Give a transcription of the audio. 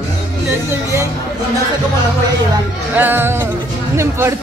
Yo estoy bien y no sé cómo los voy a llevar. No importa.